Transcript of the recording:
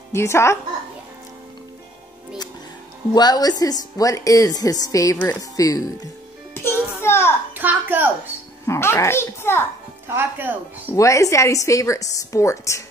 Utah? Yeah. Maybe. What is his favorite food? Pizza. Tacos. All right. And pizza. Tacos. What is Daddy's favorite sport?